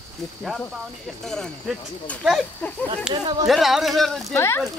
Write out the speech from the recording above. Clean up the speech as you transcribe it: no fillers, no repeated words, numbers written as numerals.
हेर।